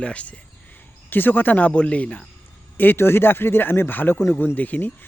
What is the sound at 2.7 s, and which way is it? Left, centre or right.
Speech, left.